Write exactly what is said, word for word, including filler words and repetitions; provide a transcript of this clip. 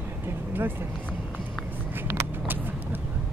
לא.